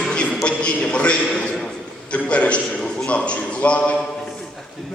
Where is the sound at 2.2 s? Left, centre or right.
Left.